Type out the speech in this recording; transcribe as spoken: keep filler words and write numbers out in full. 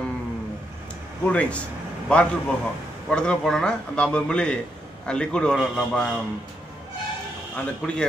Cool drinks பாட்டில் போகும். குடத்துல போனோன்னா அந்த ஐம்பது மில்லி லிக்விட் வரும். நம்ம அந்த குடிக்க.